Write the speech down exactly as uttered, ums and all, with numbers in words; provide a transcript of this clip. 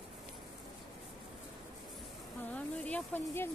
А, ну я в понедельник.